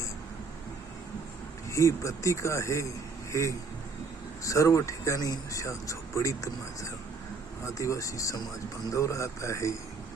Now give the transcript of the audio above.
ही प्रतीक आहे. हे सर्व ठिकाणी अशा झोपडीत माझा आदिवासी समाज बांधव राहत आहे.